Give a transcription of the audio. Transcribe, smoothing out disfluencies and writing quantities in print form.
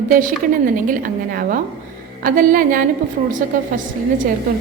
ഉദ്ദേശിക്കണമെന്നുണ്ടെങ്കിൽ അങ്ങനെ ആവാം. അതല്ല, ഞാനിപ്പോൾ ഫ്രൂട്ട്സൊക്കെ ഫസ്റ്റിൽ നിന്ന് ചേർത്ത്.